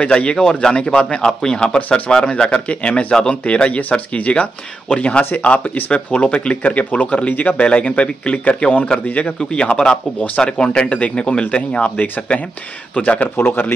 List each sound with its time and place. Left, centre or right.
0.0 s speech: left
1.8 s a man's voice: left
2.0 s a man's voice: centre